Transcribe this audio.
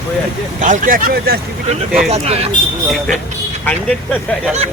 কালকে একসময় জাস্ট টিভিটা 100।